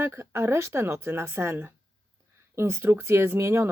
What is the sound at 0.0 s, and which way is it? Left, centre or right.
Speech, right.